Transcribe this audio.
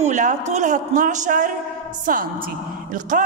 الأولى طولها 12 سنتي. القاعدة.